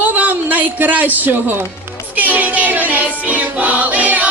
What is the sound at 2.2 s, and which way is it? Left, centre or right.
A woman's voice, right.